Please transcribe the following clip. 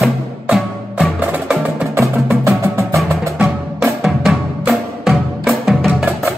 (no speech)